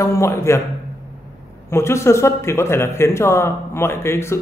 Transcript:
Trong mọi việc. Một chút sơ suất thì có thể là khiến cho mọi cái sự.